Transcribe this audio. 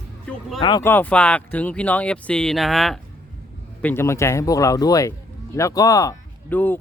จุกเลย เอาก็ฝากถึงพี่น้อง FC นะฮะ เป็นกำลังใจให้พวกเราด้วย แล้วก็ดู